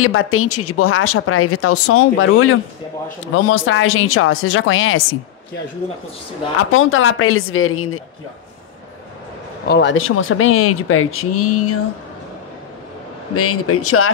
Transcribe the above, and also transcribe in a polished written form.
Batente de borracha para evitar o som, o barulho. Vou mostrar, gente, ó. Vocês já conhecem? Que ajuda na acusticidade. Aponta lá para eles verem. Aqui, ó. Ó lá, deixa eu mostrar bem de pertinho. Bem de pertinho.